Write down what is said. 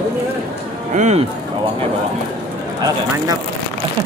Bawangnya. Enak ya? Mantap.